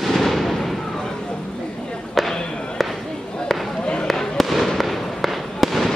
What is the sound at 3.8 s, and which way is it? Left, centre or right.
Basketball bounce, left.